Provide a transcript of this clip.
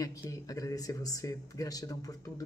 Aqui agradecer você, gratidão por tudo.